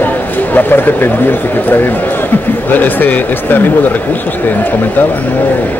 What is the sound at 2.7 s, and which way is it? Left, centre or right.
Speech, left.